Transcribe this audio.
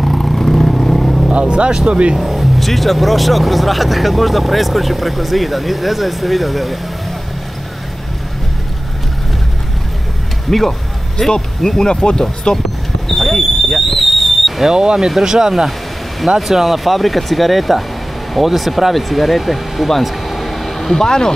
Ali zašto bi Čiča prošao kroz vrata kad možda preskoči preko zida? Ne znam jeste vidio gdje je. Migo, stop, una foto, stop. Aki, ja. Evo, ovo vam je državna nacionalna fabrika cigareta. Ovdje se prave cigarete kubanske. Cubano.